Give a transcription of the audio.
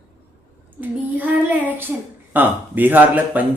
ബീഹാറിലെ ഇലക്ഷൻ. ബീഹാറിലെ.